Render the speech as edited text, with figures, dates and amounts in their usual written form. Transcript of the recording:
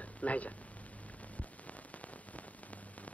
नहीं जान।